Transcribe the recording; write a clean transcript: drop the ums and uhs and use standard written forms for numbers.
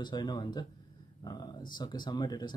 छैन भने त सकेसम्म डेटा।